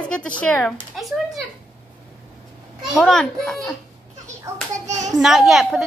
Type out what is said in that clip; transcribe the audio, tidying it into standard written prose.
Get to share. Hold on. Can I open this? Not yet. Put it.